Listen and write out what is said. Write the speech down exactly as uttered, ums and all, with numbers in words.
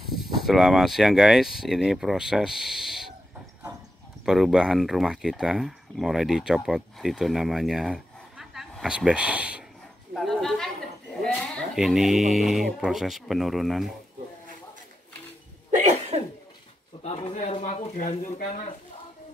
Selamat siang guys, ini proses perubahan rumah kita, mulai dicopot itu namanya asbes. Ini proses penurunan. Statusnya rumahku dihancurkan, Mas.